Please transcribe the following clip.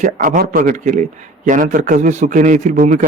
आभार प्रकट केले. यानंतर कसबे सुकेणे येथील भूमिका.